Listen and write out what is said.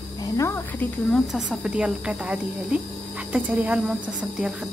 هنا خديت المنتصف ديال القطعة ديالي، حطيت عليها المنتصف ديال.